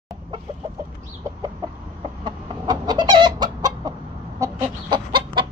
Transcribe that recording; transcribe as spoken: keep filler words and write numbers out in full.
(no speech)